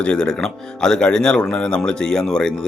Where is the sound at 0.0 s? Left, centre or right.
Left.